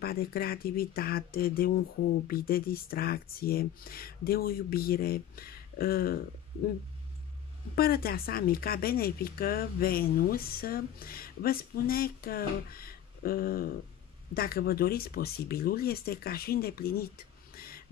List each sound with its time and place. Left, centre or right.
0.0 s speech: left
7.7 s speech: left
17.6 s snort: left